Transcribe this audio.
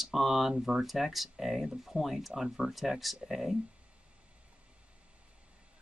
On vertex A, the point on vertex A.